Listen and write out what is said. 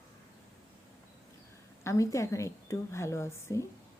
আমি তো এখন একটু ভালো আছি।